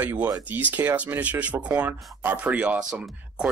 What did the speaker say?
You what, these Chaos miniatures for Khorne are pretty awesome.